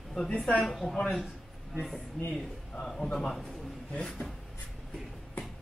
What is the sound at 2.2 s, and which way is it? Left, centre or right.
Speech, centre.